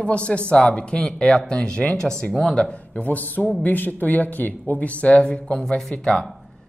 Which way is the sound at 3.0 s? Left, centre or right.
Left.